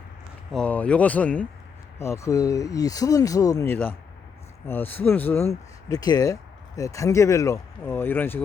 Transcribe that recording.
요것은 이 수분수입니다. 수분수는 이렇게 단계별로 이런 식으로.